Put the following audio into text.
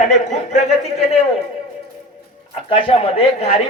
खूप प्रगती केली हो. आकाशामध्ये घारी.